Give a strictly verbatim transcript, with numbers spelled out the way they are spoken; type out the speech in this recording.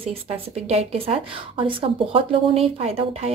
Specific diet के साथ, और इसका बहुत लोगों ने फ़ायदा उठाया।